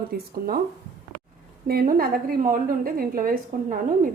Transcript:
తీసుకుందాం. నేను నా దగ్గర ఈ మౌల్డ్ ఉంటే దీంట్లో వేసుకుంటున్నాను. మీ